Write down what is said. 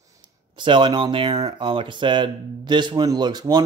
Selling on there. Like I said, this one looks wonderful.